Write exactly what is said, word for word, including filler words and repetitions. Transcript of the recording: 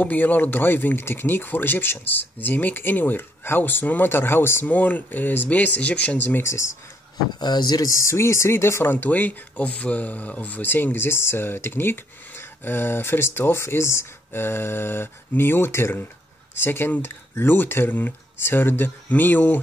Popular driving technique for Egyptians. They make anywhere, house, no matter how small uh, space, Egyptians make this. Uh, there is three, three different way of, uh, of saying this uh, technique. Uh, first off is uh, new turn, second low turn, third mio.